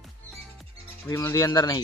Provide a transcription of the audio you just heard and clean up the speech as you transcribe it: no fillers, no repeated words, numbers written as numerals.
अभी मुंदी अंदर नहीं।